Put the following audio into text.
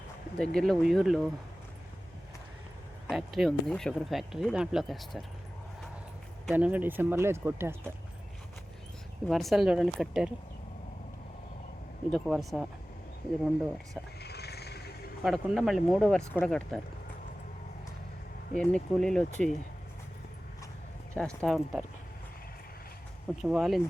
దగ్గరలో ఉయ్యూరులో ఫ్యాక్టరీ ఉంది, sugar factory, దాంట్లోకి వేస్తారు. జనవరి డిసెంబర్లో ఇది కొట్టేస్తారు. ఈ వరుసలు చూడండి కట్టారు. ఇదొక వరుస, ఇది రెండో వరుస. పడకుండా మళ్ళీ మూడో వరుస కూడా కడతారు. ఎన్ని కూలీలు వచ్చి చేస్తూ ఉంటారు. కొంచెం వాలింది.